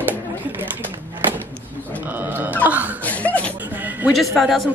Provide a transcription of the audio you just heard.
We just found out some